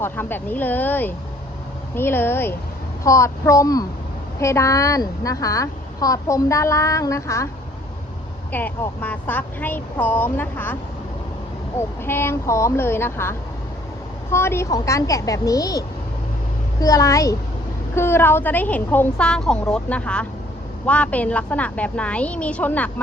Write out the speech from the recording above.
ทำแบบนี้เลย นี่เลย ถอดพรมเพดานนะคะ ถอดพรมด้านล่างนะคะ แกะออกมาซักให้พร้อมนะคะ อบแห้งพร้อมเลยนะคะ ข้อดีของการแกะแบบนี้ คืออะไร คือเราจะได้เห็นโครงสร้างของรถนะคะ ว่าเป็นลักษณะแบบไหน มีชนหนัก